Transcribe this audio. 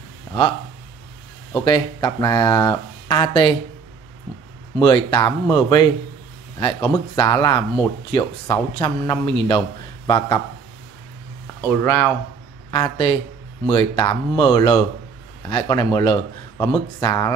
Đó. Ok, cặp này AT 18MV. Đấy, có mức giá là 1.650.000 đồng. Và cặp Around AT 18ML. Đấy, con này ML có mức giá.